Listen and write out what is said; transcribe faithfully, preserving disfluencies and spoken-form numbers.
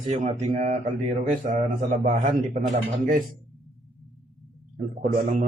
Kasi yung ating uh, kaldero guys, uh, nasa labahan, hindi pa nalabahan guys. Pakuluan lang muna.